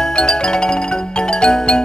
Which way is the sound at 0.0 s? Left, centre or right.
Centre.